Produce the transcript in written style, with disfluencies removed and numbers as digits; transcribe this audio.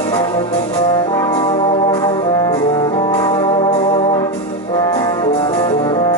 (no speech)